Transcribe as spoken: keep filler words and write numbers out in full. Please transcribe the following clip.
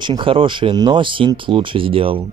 Очень хорошие, но Синт лучше сделал.